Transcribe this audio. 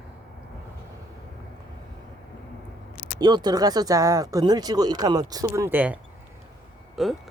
요 들어가서 자 그늘지고 이카면 추운데, 응?